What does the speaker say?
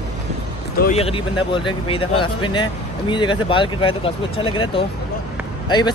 तो ये गरीब बंदा बोल रहा है कि पहली दफ़ा कासिफ ने अमीर जगह से बाल कटवाए तो कासिफ को अच्छा लग रहा है। तो अभी बस।